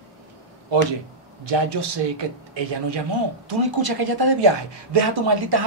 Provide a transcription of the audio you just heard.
Oye, ya yo sé que ella no llamó. Tú no escuchas que ella está de viaje. Deja tu maldita.